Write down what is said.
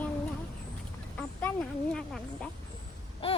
아빠는 안 나간대? 응.